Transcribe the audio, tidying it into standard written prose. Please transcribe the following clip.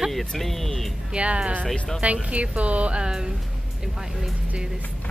It's me. Yeah. Say stuff? Thank you for inviting me to do this.